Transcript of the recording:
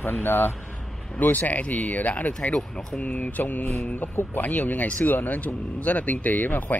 Phần đuôi xe thì đã được thay đổi, nó không trông gấp khúc quá nhiều như ngày xưa nữa, trông rất là tinh tế và khỏe.